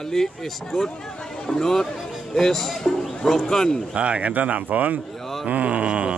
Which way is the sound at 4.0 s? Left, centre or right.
Right.